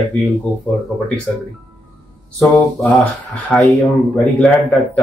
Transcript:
We will go for robotic surgery. So I am very glad that